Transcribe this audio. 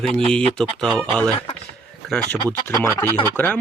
Він її топтав, але краще буду тримати їх окремо.